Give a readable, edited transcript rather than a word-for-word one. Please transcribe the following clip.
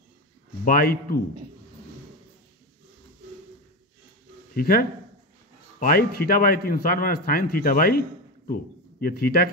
by 2, ठीक है। Pi theta by 360 minus sine theta by 2, ये थीटा।